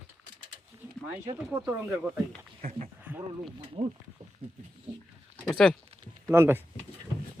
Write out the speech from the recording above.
মানুষে তো কত রঙের কথাই, বড় লোক মানুষ। বুঝছেন? লন ভাই।